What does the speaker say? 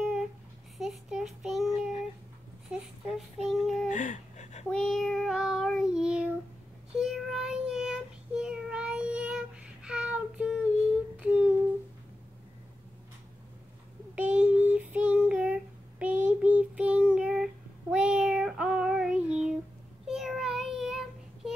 Sister finger, sister finger, where are you? Here I am, here I am, how do you do? Baby finger, baby finger, where are you? Here I am,